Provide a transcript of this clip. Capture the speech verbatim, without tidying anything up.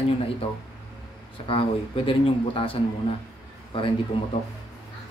Nyo na ito sa kahoy, pwede rin yung butasan muna para hindi pumutok.